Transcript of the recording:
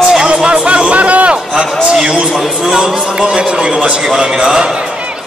박지우 선수, 박지우 선수 3번 매트로 이동하시기 바랍니다.